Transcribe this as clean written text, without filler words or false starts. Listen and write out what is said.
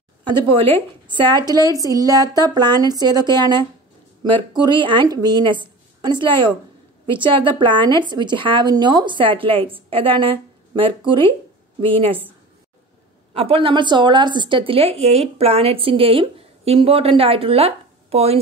അതുപോലെ സാറ്റലൈറ്റ്സ് ഇല്ലാത്ത പ്ലാനറ്റ്സ് ഏതൊക്കെയാണ്? Mercury and Venus. മനസ്സിലായോ? Which are the planets which have no satellites? ഏതാണ്? Mercury, Venus. അപ്പോൾ നമ്മൾ സോളാർ സിസ്റ്റത്തിലെ 8 പ്ലാനറ്റ്സിന്റെയും ഇമ്പോർട്ടന്റ് ആയിട്ടുള്ള പോയിന്റ്സ്.